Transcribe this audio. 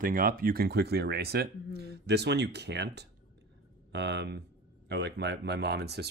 Up, you can quickly erase it. This one you can't. Or like my mom and sister.